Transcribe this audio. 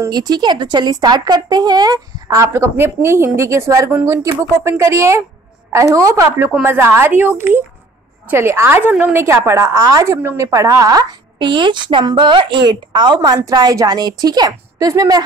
ठीक है, तो चलिए स्टार्ट करते हैं। आप लोग अपनी अपनी हिंदी के स्वर गुनगुन की बुक ओपन करिए। I hope आप लोग को मजा आ रही होगी। चलिए, आज हम लोग ने क्या पढ़ा? आज हम लोग ने पढ़ा पेज नंबर 8, आओ मात्राएं जाने। ठीक है, तो इसमें मैं